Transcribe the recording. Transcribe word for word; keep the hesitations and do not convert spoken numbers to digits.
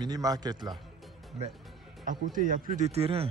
Mini market là. Mais à côté, il n'y a plus de terrain.